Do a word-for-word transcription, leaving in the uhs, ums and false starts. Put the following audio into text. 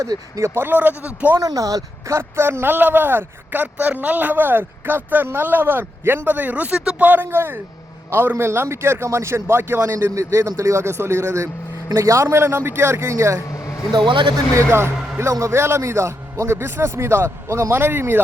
நீங்க பரலோக ராஜ்யத்துக்கு போகணும்னால் கர்த்தர் நல்லவர், கர்த்தர் நல்லவர், கர்த்தர் நல்லவர் என்பதை ருசித்து பாருங்கள். அவர் மேல் நம்பிக்கையா இருக்க மனுஷன் பாக்கியவான் என்று வேதம் தெளிவாக சொல்லுகிறது. இன்னைக்கு யார் மேல நம்பிக்கையா இருக்கீங்க? இந்த உலகத்தின் மீதா, இல்ல உங்க வேலை மீதா, உங்க பிசினஸ் மீதா, உங்க மனைவி மீதா?